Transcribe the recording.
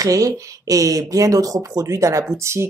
Et bien d'autres produits dans la boutique.